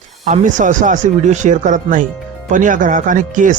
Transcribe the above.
आम्ही सहसा असे व्हिडिओ शेअर करत नाही, पण या ग्राहकाने केस.